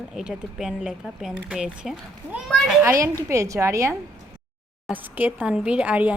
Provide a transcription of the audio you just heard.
এটাতে পেন লেখা, পেন পেয়েছে। আরিয়ান কি পেয়েছো আরিয়ান? আজকে তানভীর আরিয়ান।